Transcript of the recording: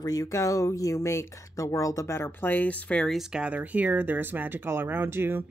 You go, you make the world a better place. Fairies gather here. There's magic all around you.